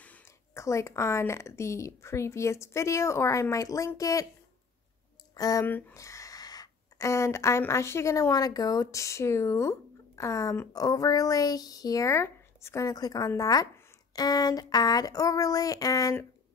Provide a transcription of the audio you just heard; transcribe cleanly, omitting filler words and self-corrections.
Click on the previous video, or I might link it. And I'm actually going to want to go to overlay here. Just going to click on that and add overlay, and